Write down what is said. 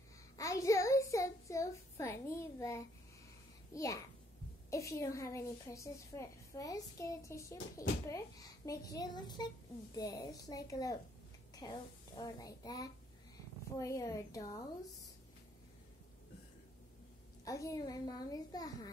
I know it sounds so funny, but yeah. If you don't have any purses, first get a tissue paper. Make sure it looks like this, like a little coat or like that for your dolls. Okay, my mom is behind.